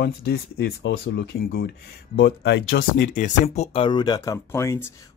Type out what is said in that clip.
This is also looking good, but I just need a simple arrow that can point.